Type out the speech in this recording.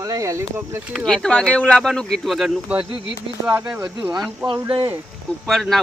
Helicopter. ગીત વાગે એવું લાવવાનું, ગીત વગરનું? બધું ગીત બીત વાગે બધું, અને ઉપર ઉડે. ઉપર ના.